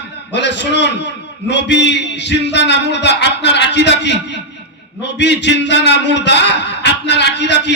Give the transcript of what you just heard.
বলে শুনুন, নবী জিন্দা না মুর্দা আপনার আকীদা কি? নবী জিন্দা না মুর্দা আপনার আকীদা কি?